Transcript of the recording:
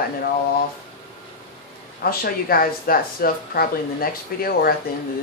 Flatten it all off. I'll show you guys that stuff probably in the next video or at the end of